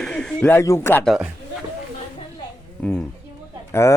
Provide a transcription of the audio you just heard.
แล้วยุงกัดอ่ะ เออ